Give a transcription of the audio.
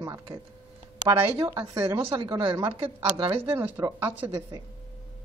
Market. Para ello, accederemos al icono del Market a través de nuestro HTC.